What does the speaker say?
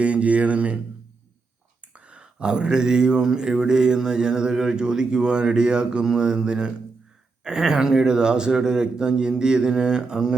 ചെയ്യണമേ. അവരുടെ ദൈവം എവിടെയെന്ന് ജനതകൾ ചോദിക്കുവാനിടയാക്കുന്നതെന്തിന്? അങ്ങയുടെ ദാസരുടെ രക്തം ചിന്തിയതിന് അങ്ങ്.